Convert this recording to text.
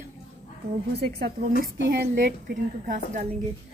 तो भूसे के साथ वो मिक्स की है लेट, फिर इनको घास डालेंगे।